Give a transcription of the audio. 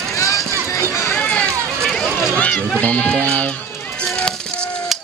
Jacob on the prowl.